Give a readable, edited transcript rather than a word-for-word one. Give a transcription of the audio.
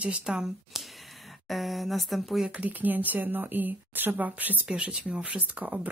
Gdzieś tam następuje kliknięcie, no i trzeba przyspieszyć mimo wszystko.